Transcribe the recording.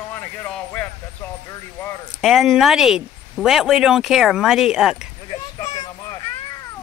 Don't want to get all wet. That's all dirty water. And muddied. Wet, we don't care. Muddy, uck. You'll get stuck in the mud.